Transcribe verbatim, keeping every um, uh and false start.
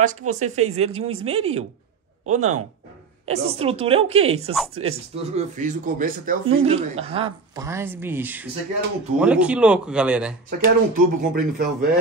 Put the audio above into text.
Acho que você fez ele de um esmeril. Ou não? Essa não, estrutura é o quê? Essa, essa estrutura eu fiz do começo até o fim também. Rapaz, bicho. Isso aqui era um tubo. Olha que louco, galera. Isso aqui era um tubo, comprei no ferro velho.